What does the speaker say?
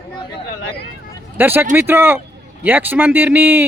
દર્શક મિત્રો, યક્ષ મંદિરની.